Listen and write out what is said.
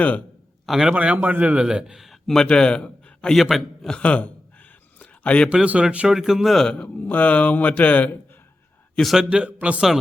അങ്ങനെ പറയാൻ പാടില്ലല്ലേ. മറ്റേ അയ്യപ്പന് സുരക്ഷ ഒരുക്കുന്നത് മറ്റേ Z+ ആണ്.